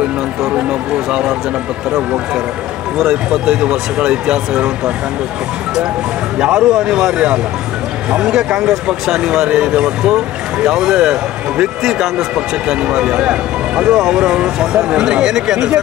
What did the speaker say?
ಇನ್ನೊಂಥವ್ರು ಇನ್ನೊಬ್ಬರು ಸಾವಿರಾರು ಜನ ಬರ್ತಾರೆ, ಹೋಗ್ತಾರೆ. 125 ವರ್ಷಗಳ ಇತಿಹಾಸ ಇರುವಂಥ ಕಾಂಗ್ರೆಸ್ ಪಕ್ಷಕ್ಕೆ ಯಾರೂ ಅನಿವಾರ್ಯ ಅಲ್ಲ. ನಮಗೆ ಕಾಂಗ್ರೆಸ್ ಪಕ್ಷ ಅನಿವಾರ್ಯ ಇದೆ ಹೊರತು ಯಾವುದೇ ವ್ಯಕ್ತಿ ಕಾಂಗ್ರೆಸ್ ಪಕ್ಷಕ್ಕೆ ಅನಿವಾರ್ಯ ಅಲ್ಲ. ಅದು ಅವರವರ ಸ್ವಂತ ನಿರ್ಧಾರ. ಏನಕ್ಕೆ ಅಂದ್ರೆ?